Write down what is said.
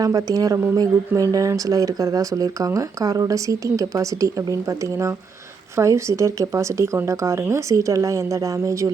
பார்த்தீங்கன்னா ரொம்பவுமே குட் மெயின்டெனன்ஸில் இருக்கிறதா சொல்லியிருக்காங்க. காரோட சீட்டிங் கெப்பாசிட்டி அப்படின்னு பார்த்தீங்கன்னா 5 சீட்டர் கெப்பாசிட்டி கொண்ட காருங்க. சீட்டெல்லாம் எந்த டேமேஜும்.